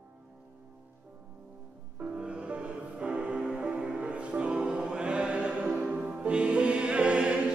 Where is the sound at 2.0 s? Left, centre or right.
Right.